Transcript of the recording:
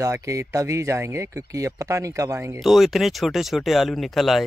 जाके तभी जाएंगे, क्योंकि अब पता नहीं कब आएंगे। तो इतने छोटे छोटे आलू निकल आए।